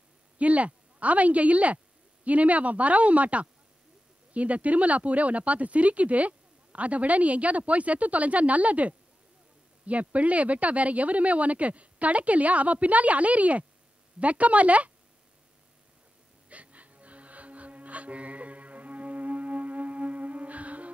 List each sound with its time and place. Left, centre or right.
0.4 s a woman's voice: right
16.4 s music: right